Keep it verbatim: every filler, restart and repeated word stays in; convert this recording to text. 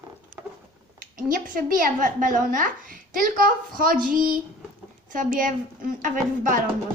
Nie przebija ba- balona, tylko wchodzi sobie w, nawet w balon.